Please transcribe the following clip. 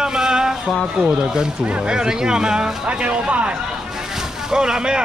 发过的跟组合的是不一样。来给我拜。够了没有？